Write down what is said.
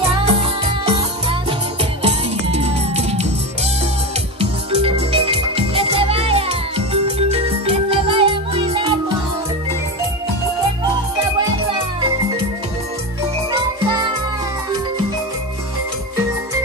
Haz que se vaya. Que se vaya. Que se vaya muy lejos. Y que nunca vuelva. Nunca.